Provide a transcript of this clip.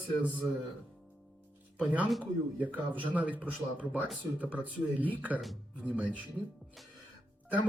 З панянкою, яка вже навіть пройшла апробацію та працює лікарем в Німеччині. Тема